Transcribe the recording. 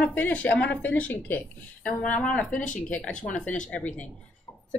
To finish it. I'm on a finishing kick. And when I'm on a finishing kick, I just want to finish everything. So